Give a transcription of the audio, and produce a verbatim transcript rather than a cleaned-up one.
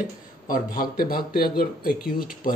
और भागते भागते अगर एक्यूज्ड पर।